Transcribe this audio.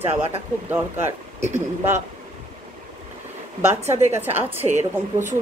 যাওয়াটা খুব দরকার। বা বাচ্চাদের কাছে আছে এরকম প্রচুর।